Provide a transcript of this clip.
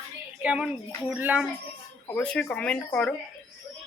কেমন ঘুরলাম অবশ্যই কমেন্ট করো।